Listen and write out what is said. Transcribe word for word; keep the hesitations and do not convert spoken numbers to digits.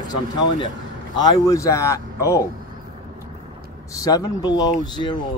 I'm telling you, I was at, oh, seven below zero.